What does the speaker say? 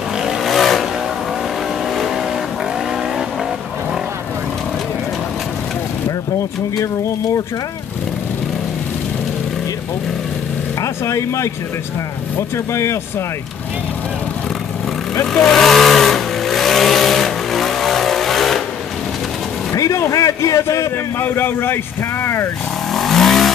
Bear Point's gonna give her one more try. I say he makes it this time. What's everybody else say? Let's go. He don't have to give up them moto race tires.